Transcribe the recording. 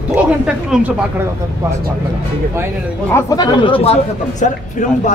2 घंटे के रूम से बाहर खड़ा होता है, बाहर खड़ा। आप पता कर लो। सर, फिर हम।